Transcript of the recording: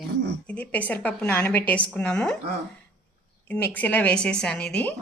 ఇది పెసరపప్పు నానబెట్టేసుకున్నాము. ఇది మిక్సీలో వేసేసాను. ఇది.